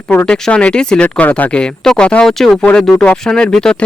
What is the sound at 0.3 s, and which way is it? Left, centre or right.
Speech, centre.